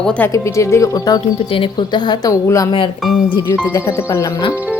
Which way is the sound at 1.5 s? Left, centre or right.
Left.